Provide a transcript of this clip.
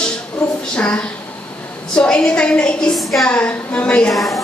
Proof siya. So, anytime na i-kiss ka mamaya,